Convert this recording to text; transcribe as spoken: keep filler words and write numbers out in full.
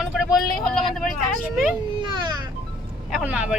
করে বললেই হলো আমাদের বাড়িতে আসবে। এখন মা বাড়ি।